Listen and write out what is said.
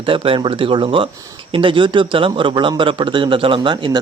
பயன்படுத்திக் கொள்ளுங்க. இந்த யூடியூப் தளம் ஒரு விளம்பரப்படுத்துகின்ற தளம் தான். இந்த